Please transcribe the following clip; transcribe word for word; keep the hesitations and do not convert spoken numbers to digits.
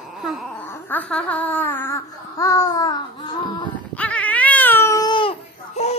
Ha ha ha ha.